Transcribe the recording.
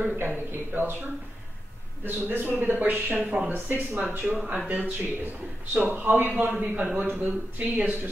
It can be Kate Belcher. This will be the question from the 6 months to until 3 years. So how you going to be convertible 3 years to